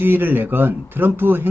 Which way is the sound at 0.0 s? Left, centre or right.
Right.